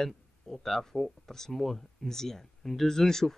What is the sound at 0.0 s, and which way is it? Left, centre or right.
Speech, centre.